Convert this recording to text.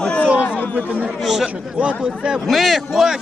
Ми хочемо.